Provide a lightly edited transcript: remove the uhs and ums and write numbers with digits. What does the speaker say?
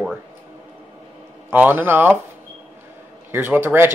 On and off. Here's what the ratchet